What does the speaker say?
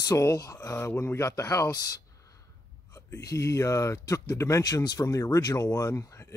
When we got the house, he took the dimensions from the original one.